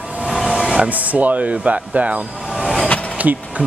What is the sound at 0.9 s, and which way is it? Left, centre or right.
Speech, right.